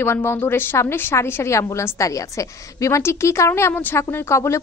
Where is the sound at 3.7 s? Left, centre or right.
Left.